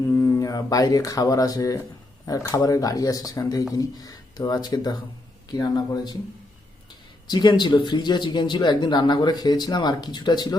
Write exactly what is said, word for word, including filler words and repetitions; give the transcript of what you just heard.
বাইরে খাবার আসে, আর খাবারের গাড়ি আসে, সেখান থেকে কিনি। তো আজকে দেখো কি রান্না করেছি। চিকেন ছিল ফ্রিজে, চিকেন ছিল, একদিন রান্না করে খেয়েছিলাম, আর কিছুটা ছিল।